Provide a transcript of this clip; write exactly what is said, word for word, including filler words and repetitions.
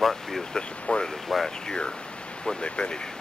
Not be as disappointed as last year when they finish.